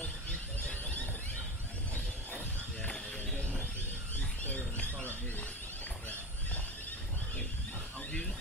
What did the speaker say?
Yeah.